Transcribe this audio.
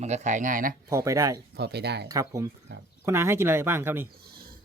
มันก็ขายง่ายนะ พอไปได้ พอไปได้ ครับผม ครับ คุณอาให้กินอะไรบ้างครับนี่?